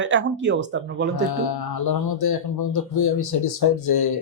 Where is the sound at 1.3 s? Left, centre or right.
Left.